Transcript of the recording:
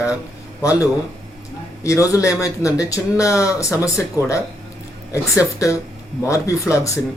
వాళ్ళు ఈ రోజుల్లో ఏమవుతుందంటే చిన్న సమస్యకు కూడా ఎక్సెప్ట్ మార్బిఫ్లాక్సిన్.